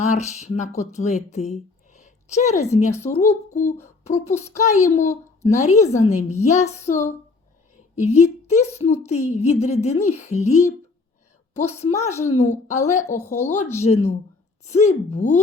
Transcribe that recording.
Фарш на котлети. Через м'ясорубку пропускаємо нарізане м'ясо, відтиснутий від рідини хліб, посмажену, але охолоджену цибулю.